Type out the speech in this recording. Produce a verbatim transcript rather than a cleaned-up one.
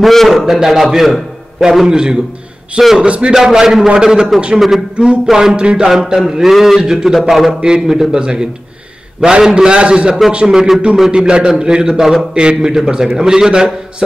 More than that of air. Problem किसी को। So the speed of light in water is approximately two point three times ten raised to the power eight meter per second, while in glass is approximately two multiplied ten raised to the power eight meter per second. अब मुझे ये बताएं।